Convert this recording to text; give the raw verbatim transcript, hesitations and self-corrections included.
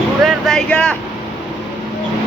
দূরের জায়গা।